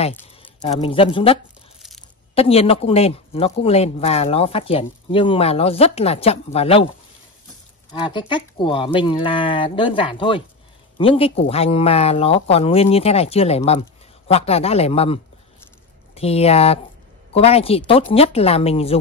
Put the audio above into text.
Này mình dâm xuống đất, tất nhiên nó cũng lên và nó phát triển, nhưng mà nó rất là chậm và lâu. Cái cách của mình là đơn giản thôi. Những cái củ hành mà nó còn nguyên như thế này chưa nảy mầm hoặc là đã nảy mầm thì cô bác anh chị tốt nhất là mình dùng.